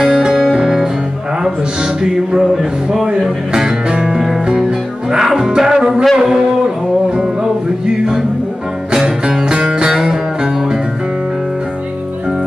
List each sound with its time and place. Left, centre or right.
0.0 s music: centre
2.5 s speech: centre
3.1 s music: centre
6.1 s a sound: centre
9.3 s music: right